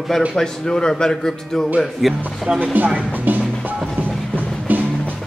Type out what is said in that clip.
A better place to do it or a better group to do it with. Yeah. Stomach tight.